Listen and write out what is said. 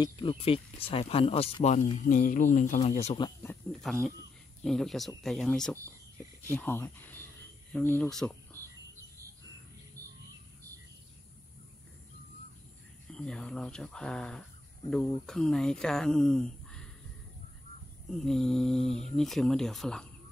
ลูกฟิกสายพันธุ์ออสบอนนี่ลูกหนึ่งกำลังจะสุกละฝั่งนี้ นี่ลูกจะสุกแต่ยังไม่สุก ที่ห่อไว้ ลูกนี้ลูกสุก เดี๋ยวเราจะพาดูข้างในกัน นี่คือมะเดื่อฝรั่ง